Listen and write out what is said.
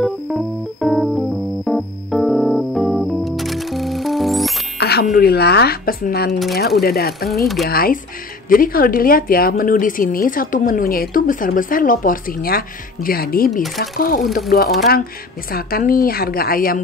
Alhamdulillah pesenannya udah dateng nih guys. Jadi kalau dilihat ya, menu di sini satu menunya itu besar-besar loh porsinya. Jadi bisa kok untuk dua orang. Misalkan nih harga ayam